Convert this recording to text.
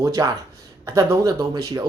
ကျတယ်အသက်33ပဲရှိတယ်။